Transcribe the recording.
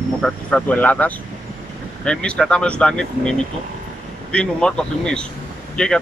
Δημοκρατικού Στρατού Ελλάδας. Εμείς κρατάμε ζωντανή τη μνήμη του, δίνουμε όρκο τιμής και για